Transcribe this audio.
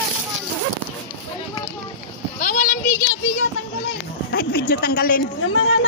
Bawal ang video, video, tanggalin. Kahit video tanggalin. Yung mga